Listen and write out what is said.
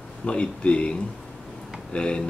Not eating, and.